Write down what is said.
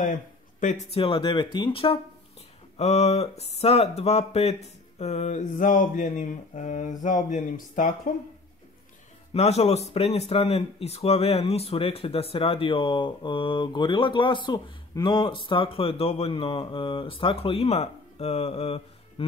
Je 5,9 inča sa 2,5 zaobljenim staklom. Nažalost, s prednje strane iz Huawei-a nisu rekli da se radi o Gorilla Glassu, no staklo je dovoljno, staklo ima.